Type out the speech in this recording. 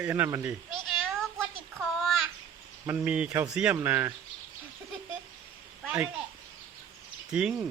อ้นั่นมันดิ ไม่เอากลัวติดคอ มันมีแคลเซียมนะ ไปแล้วแหละ จริง